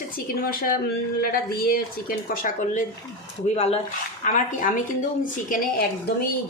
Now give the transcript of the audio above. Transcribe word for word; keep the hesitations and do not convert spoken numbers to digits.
Chicken মশলাটা দিয়ে chicken কষা করলে খুবই ভালো হয়। আমার কি আমি কিন্তু চিকেনে একদমই।